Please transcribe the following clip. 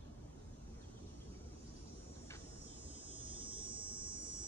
(no speech)